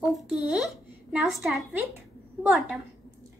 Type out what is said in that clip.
Okay, now start with bottom.